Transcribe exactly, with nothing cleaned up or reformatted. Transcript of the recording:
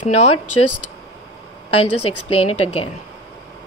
Not, just I'll just explain it again.